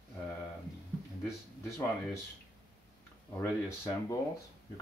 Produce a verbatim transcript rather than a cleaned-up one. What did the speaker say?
Um, and this, this one is already assembled. You